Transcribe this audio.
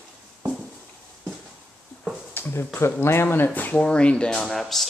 They've put laminate flooring down upstairs.